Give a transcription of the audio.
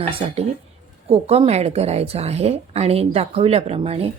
साठी कोकम ॲड करायचं आहे आणि दाखवल्याप्रमाणे.